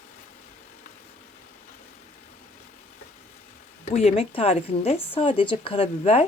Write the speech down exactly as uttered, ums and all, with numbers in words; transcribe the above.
Bu yemek tarifinde sadece karabiber.